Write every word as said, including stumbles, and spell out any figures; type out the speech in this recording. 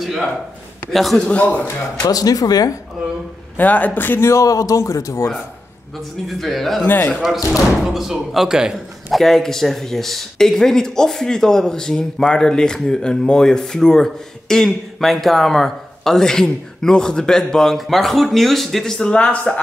Raar. Ja, goed. Ja. Wat is het nu voor weer? Hallo. Ja, het begint nu al wel wat donkerder te worden. Ja, dat is niet het weer, hè? Dat nee. is zeg maar de stand van de zon. Oké. Kijk eens eventjes. Ik weet niet of jullie het al hebben gezien, maar er ligt nu een mooie vloer in mijn kamer. Alleen nog de bedbank. Maar goed nieuws, dit is de laatste